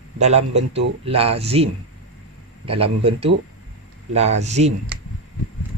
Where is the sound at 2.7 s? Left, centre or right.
Centre.